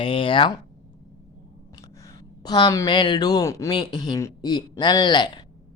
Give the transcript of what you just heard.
แล้ว พ่อแม่ลูกไม่เห็นอีกนั่นแหละ